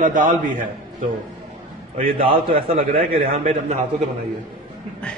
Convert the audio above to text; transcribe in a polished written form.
दाल भी है तो, और ये दाल तो ऐसा लग रहा है कि रेहान भाई ने अपने हाथों से बनाई है।